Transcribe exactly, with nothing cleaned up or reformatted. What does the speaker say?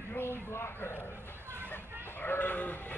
Blocker. Arr.